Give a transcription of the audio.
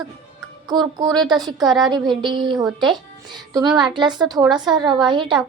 कुरकुरीत अशी करारी भेंडी होते. तुम्ही वाटल्यास तर थोडासा रवाही टाकू.